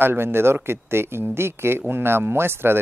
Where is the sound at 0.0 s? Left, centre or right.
Right.